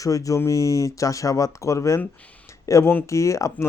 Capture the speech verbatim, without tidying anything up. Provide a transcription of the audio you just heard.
জমি চাষাবাদ করবেন এবং কি আপনার।